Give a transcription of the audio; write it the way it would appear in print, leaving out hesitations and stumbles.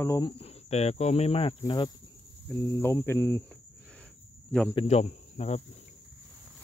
ล้มแต่ก็ไม่มากนะครับ เป็นล้มเป็น หย่อมเป็นหย่อมนะครับ